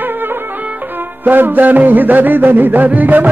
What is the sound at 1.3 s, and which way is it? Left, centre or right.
Music, right.